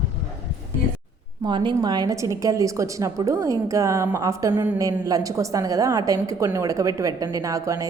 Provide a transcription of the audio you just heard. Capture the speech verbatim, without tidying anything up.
Morning మా ఆయన చినిక్కాయలు తీసుకొచ్చినప్పుడు ఇంకా ఆఫ్టర్నూన్ నేను లంచ్కి వస్తాను కదా, ఆ టైంకి కొన్ని ఉడకబెట్టి పెట్టండి నాకు అనేది.